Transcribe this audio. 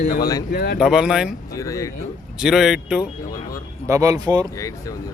99. 99. 082. 082. 44. 44. 870.